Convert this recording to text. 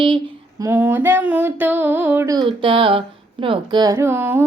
మోదము తోడుత నొకరు.